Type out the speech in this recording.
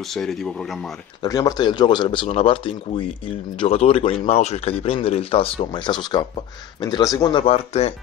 Serie tipo programmare. La prima parte del gioco sarebbe stata una parte in cui il giocatore con il mouse cerca di prendere il tasto, ma il tasto scappa, mentre la seconda parte